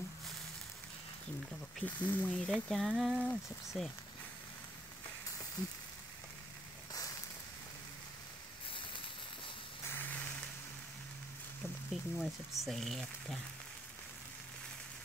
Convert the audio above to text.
กินกับบักพริกหน่วยเด้อจ้า แซ่บๆ กับบักพริกหน่วยแซ่บๆ จ้า